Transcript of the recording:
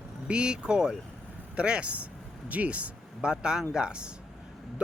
Bicol. 3, Gis, Batangas.